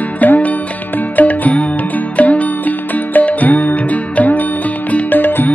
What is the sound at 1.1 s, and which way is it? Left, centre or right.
Music, left.